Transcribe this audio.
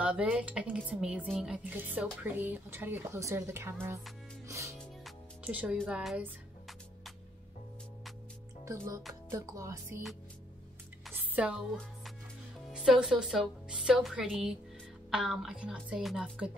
Love it. I think it's amazing. I think it's so pretty. I'll try to get closer to the camera to show you guys the look, the glossy. So, so, so, so, so pretty. I cannot say enough good